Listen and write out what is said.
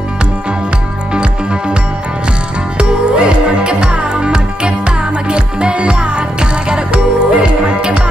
Ooh, ma che va, ma che va, ma che bella, gotta ooh, ma che va.